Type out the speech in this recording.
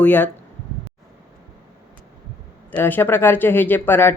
घेऊयात. तर अशा प्रकारचे हे जे पराठे.